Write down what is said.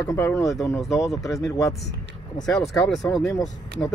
A comprar uno de unos 2 o 3 mil watts. Como sea, los cables son los mismos. No.